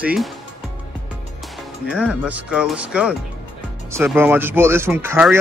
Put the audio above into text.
See? Yeah, let's go, let's go. So boom, I just bought this from Curry.